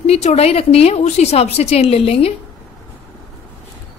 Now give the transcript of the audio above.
जितनी चौड़ाई रखनी है उस हिसाब से चेन ले लेंगे।